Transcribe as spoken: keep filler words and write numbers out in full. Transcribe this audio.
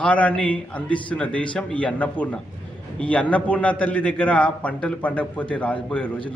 ఆహారాన్ని అందిస్తున్న దేశం ఈ అన్నపూర్ణ. ఈ అన్నపూర్ణ తల్లి దగ్గర పంటలు పండకపోతే రాబోయే రోజుల్లో.